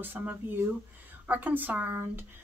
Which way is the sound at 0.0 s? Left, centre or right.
Right.